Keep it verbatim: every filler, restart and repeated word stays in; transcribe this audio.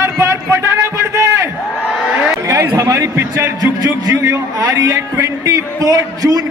बार पटाना पड़ता है। गाइस, हमारी पिक्चर जुग जुग जियो आ रही है चौबीस जून।